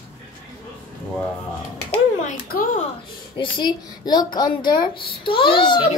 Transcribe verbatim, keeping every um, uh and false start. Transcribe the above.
Wow. Oh my gosh. You see, look under. Stop!